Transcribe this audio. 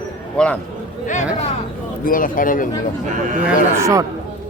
বলাম। হ্যাঁ। 2000 ষাট হলে। 2000 শর্ট।